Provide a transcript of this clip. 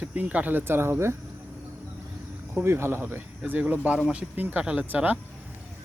Pink কাঁঠালের চারা হবে, খুবই ভালো হবে। এই যেগুলো 12 মাসি পিঙ্ক কাঁঠালের চারা।